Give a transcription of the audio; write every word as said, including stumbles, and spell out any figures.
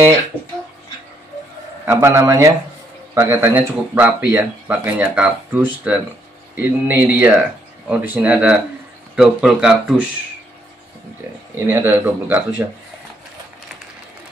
Apa namanya? Paketannya cukup rapi ya, pakainya kardus, dan ini dia. Oh, di sini ada double kardus. Ini ada double kardus ya.